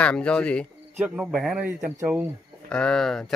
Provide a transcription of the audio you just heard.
Làm do gì? Trước nó bé nó đi chăn trâu. À.